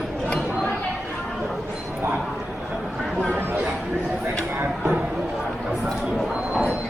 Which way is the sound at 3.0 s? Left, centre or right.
Centre.